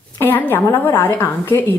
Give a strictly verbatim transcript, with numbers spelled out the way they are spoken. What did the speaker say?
E andiamo a lavorare anche il